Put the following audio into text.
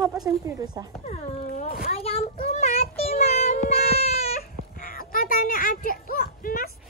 Apa sing biru sah? Oh, ayamku mati, Mama. Katanya adikku, Mas.